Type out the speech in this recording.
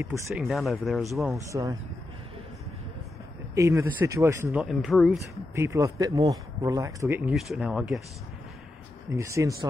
People sitting down over there as well, so even if the situation's not improved, people are a bit more relaxed or getting used to it now, I guess. And you see inside.